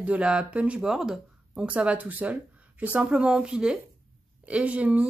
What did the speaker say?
De la punchboard, donc ça va tout seul. J'ai simplement empilé et j'ai mis